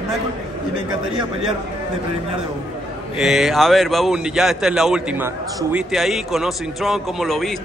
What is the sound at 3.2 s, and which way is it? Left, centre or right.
Speech, centre.